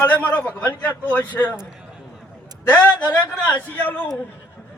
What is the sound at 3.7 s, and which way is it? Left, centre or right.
Speech, left.